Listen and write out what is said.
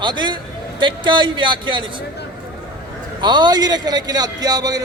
അത് തെറ്റായി വ്യാഖ്യാനിച്ച് ആയിരക്കണക്കിന് അധ്യാപകരുടെ.